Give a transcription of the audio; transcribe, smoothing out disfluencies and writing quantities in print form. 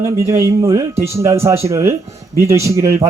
믿음의 인물 되신다는 사실을 믿으시기를 바랍니다.